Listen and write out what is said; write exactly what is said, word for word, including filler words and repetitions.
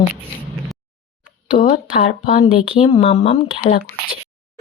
তো তারপর দেখি মাম্মাম খেলা করছে।